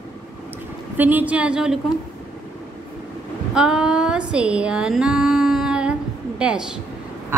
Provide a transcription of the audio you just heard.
फिर नीचे आ जाओ, लिखो अ से अनार डैश।